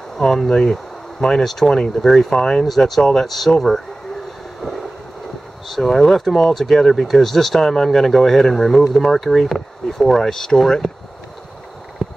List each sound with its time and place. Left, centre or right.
0.2 s speech: centre
2.6 s speech: centre
4.6 s wind noise: centre
5.7 s speech: centre
12.0 s a sound: centre